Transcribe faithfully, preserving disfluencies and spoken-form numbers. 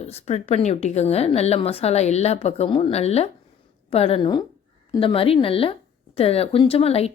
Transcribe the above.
Spread பண்ணி விட்டிக்கோங்க. நல்ல மசாலா எல்லா பக்கமும் நல்லா படணும். இந்த மாதிரி நல்லா கொஞ்சமாக லைட்.